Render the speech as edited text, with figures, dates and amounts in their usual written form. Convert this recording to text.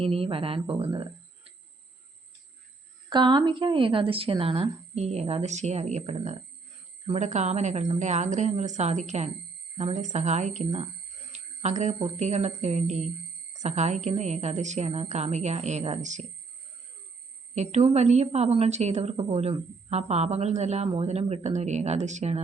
ഇനി വരാൻ പോകുന്നത്. കാമിക ഏകാദശി എന്നാണ് ഈ ഏകാദശിയെ അറിയപ്പെടുന്നത്. നമ്മുടെ കാമനകൾ, നമ്മുടെ ആഗ്രഹങ്ങൾ സാധിക്കാൻ നമ്മളെ സഹായിക്കുന്ന, ആഗ്രഹ പൂർത്തീകരണത്തിന് വേണ്ടി സഹായിക്കുന്ന ഏകാദശിയാണ് കാമിക ഏകാദശി. ഏറ്റവും വലിയ പാപങ്ങൾ ചെയ്തവർക്ക് പോലും ആ പാപങ്ങളിൽ നിന്നെല്ലാം മോചനം കിട്ടുന്ന ഒരു ഏകാദശിയാണ്.